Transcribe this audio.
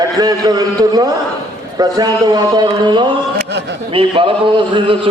అట్లే వెళ్తుల్లో ప్రశాంత వాతావరణంలో మీ బల ప్రదర్శన.